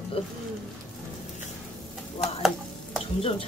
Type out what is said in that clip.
와, 점점.